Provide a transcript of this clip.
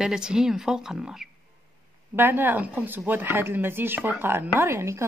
إزالته من فوق النار. بعد أن قمت بوضع هذا المزيج فوق النار، يعني.